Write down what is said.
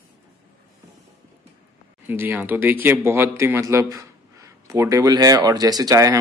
जी हाँ, तो देखिए बहुत ही मतलब पोर्टेबल है और जैसे चाहे हम।